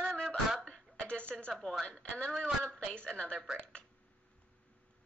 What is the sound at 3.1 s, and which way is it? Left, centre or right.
Speech, left.